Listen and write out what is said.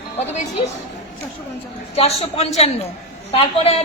কত পেয়েছিস? 455। তারপরে।